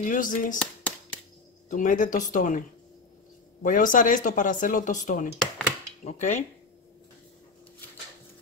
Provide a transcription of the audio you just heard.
Use this to make the tostones. Voy a usar esto para hacer los tostones, ¿ok?